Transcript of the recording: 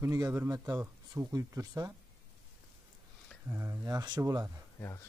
Kuniga bir marta suv quyib tursa, yaxshi bo'ladi. Yaxshi.